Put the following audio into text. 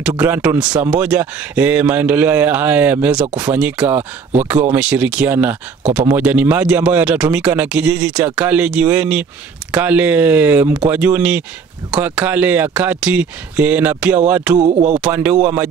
Granton Samboja. Maendeleo haya yameweza kufanyika wakiwa wameshirikiana kwa pamoja. Ni maji ambayo yatatumika na kijiji cha Kale Jiweni, Kale Mkwajuni, kwa Kale ya Kati, na pia watu wa upande huu wa.